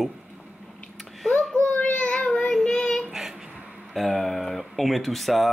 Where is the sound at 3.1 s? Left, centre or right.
Centre.